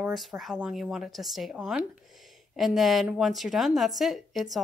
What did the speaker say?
Hours for how long you want it to stay on. And then once you're done, that's it. It's all.